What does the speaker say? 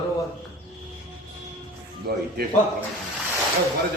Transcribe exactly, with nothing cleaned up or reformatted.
બરોબર. હિતેશ.